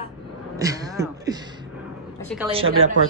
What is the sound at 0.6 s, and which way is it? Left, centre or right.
Speech, centre.